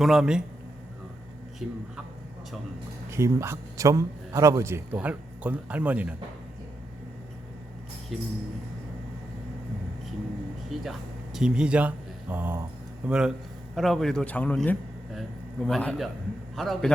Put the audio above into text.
존함이 김학점. 김학점 할아버지, 또 할머니는 김희자. 김희자. 네. 그러면 할아버지도 장로님? 네. 그러면 아니 이제 할아버지.